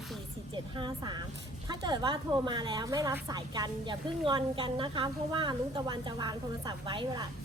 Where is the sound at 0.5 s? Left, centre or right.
Centre.